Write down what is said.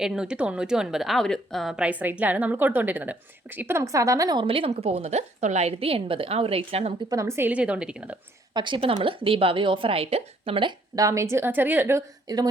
899 ആ ഒരു പ്രൈസ് റേറ്റിലാണ് നമ്മൾ കൊടുത്തുകൊണ്ടിരുന്നത്. പക്ഷേ ഇപ്പോൾ നമുക്ക് സാധാരണ നോർമലി നമുക്ക് പോകുന്നത് 980 ആ ഒരു റേറ്റിലാണ് നമുക്കിപ്പോൾ നമ്മൾ സെയിൽ ചെയ്തുകൊണ്ടിരിക്കുന്നത്. പക്ഷേ ഇപ്പോൾ നമ്മൾ ദീപാവലി ഓഫറായിട്ട് നമ്മുടെ ഡാമേജ് ചെറിയൊരു ഇതിന്.